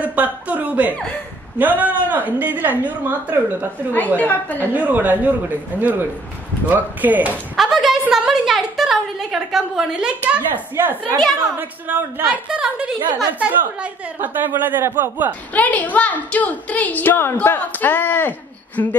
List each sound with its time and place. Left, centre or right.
0.0 s a woman's voice: right
4.2 s a woman's voice: left
4.7 s a man's voice: right
7.5 s a woman's voice: centre
10.2 s a man's voice: right
12.3 s a woman's voice: centre; by 15.3 s right
15.5 s a woman's voice: left
18.8 s speech: left